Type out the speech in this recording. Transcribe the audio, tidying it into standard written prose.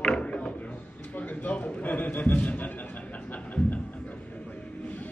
You fucking double.